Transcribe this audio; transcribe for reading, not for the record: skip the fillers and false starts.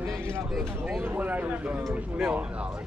Only one I really.